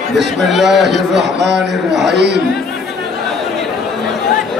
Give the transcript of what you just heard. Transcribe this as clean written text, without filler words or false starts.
বিসমিল্লাহির রহমানির রহিম।